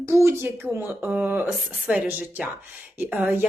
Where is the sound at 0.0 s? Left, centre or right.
Right.